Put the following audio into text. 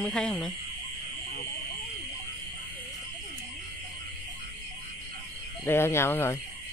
Mới thấy không nữa. Đây ở nhà mọi người.